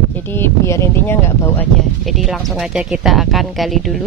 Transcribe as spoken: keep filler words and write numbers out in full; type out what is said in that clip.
Jadi biar intinya nggak bau aja. Jadi langsung aja kita akan gali dulu.